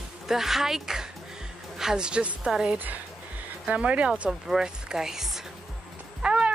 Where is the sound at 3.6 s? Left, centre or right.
Right.